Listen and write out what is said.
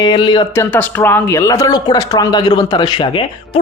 ಅತ್ಯಂತ ಸ್ಟ್ರಾಂಗ್, ಎಲ್ಲದರಲ್ಲೂ ಕೂಡ ಸ್ಟ್ರಾಂಗ್ ಆಗಿರುವಂಥ ರಷ್ಯಾಗೆ.